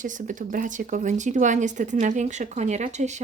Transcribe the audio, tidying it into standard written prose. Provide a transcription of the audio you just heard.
Sobie to brać jako wędzidła. Niestety na większe konie raczej się